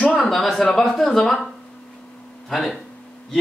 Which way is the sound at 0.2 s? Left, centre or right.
Centre.